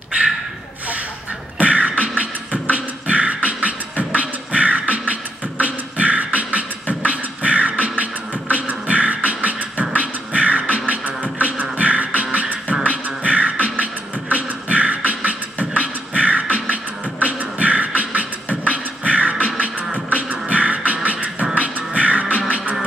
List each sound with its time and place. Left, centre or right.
1.6 s beatboxing: right
7.8 s music: right
12.8 s beatboxing: right
17.2 s music: right
20.2 s beatboxing: right
21.5 s music: right